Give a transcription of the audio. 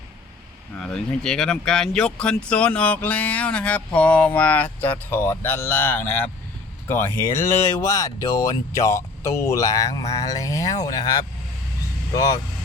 ตอนนี้ช่างเจก็ทำการยกคอนโซลออกแล้วนะครับ พอมาจะถอดด้านล่างนะครับ ก็เห็นเลยว่าโดนเจาะตู้ล้างมาแล้วนะครับ ก็